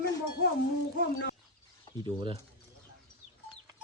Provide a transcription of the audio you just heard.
มันบ่โค้มหมู่โค้มเนาะ วิดีโอเด้อ